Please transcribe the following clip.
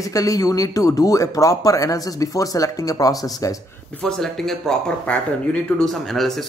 Basically, you need to do a proper analysis before selecting a process, guys. Before selecting a proper pattern, you need to do some analysis.